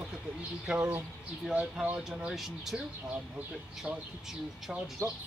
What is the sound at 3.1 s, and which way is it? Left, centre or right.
Speech, centre.